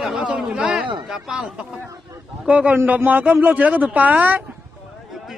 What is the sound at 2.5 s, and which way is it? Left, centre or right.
Speech, right.